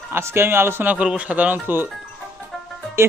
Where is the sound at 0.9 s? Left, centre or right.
Centre.